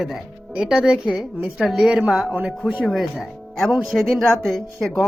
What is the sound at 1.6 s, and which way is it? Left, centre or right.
Speech, centre.